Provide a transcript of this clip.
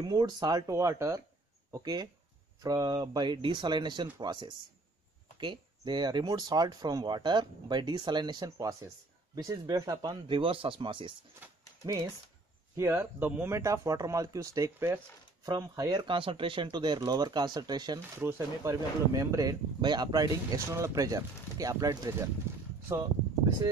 Removed salt water, okay, by desalination process. Okay, they removed salt from water by desalination process. This is based upon reverse osmosis. Means here the movement of water molecules take place from higher concentration to their lower concentration through semi-permeable membrane by applying external pressure. Okay, applied pressure. So this is.